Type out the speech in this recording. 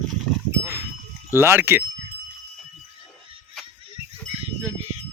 लाडके.